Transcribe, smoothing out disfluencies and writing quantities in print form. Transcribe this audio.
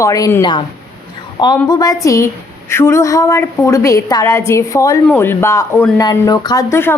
করেন না। অম্বুবাচী শুরু হওয়ার পূর্বে তারা যে ফলমূল বা অন্যান্য খাদ্য।